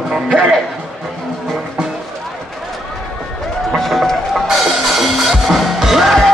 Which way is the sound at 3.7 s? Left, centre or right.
Centre.